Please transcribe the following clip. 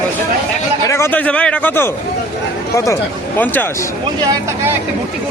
এটা কত হয়েছে ভাই? এটা কত? কত? 50।